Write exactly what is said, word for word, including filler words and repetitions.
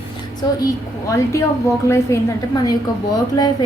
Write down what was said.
So ఈ quality of work life ఏంటంటే మన యొక్క వర్క్ లైఫ్.